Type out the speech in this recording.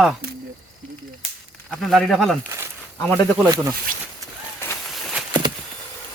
আপনি লাড়িটা ফালান, আমারটাতে খোলাইতো না।